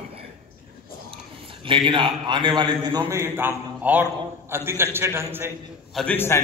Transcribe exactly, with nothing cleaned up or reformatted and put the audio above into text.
है। लेकिन आने वाले दिनों में ये काम और अधिक अच्छे ढंग से, अधिक।